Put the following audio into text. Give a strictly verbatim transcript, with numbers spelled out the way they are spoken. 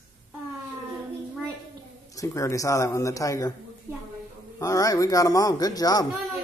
Um, right. I think we already saw that one, the tiger. Yeah. All right, we got them all. Good job. No, no.